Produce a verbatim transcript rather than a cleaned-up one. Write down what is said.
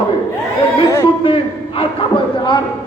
হবে। এই মৃত্যুর দিন আর কাপড় আর।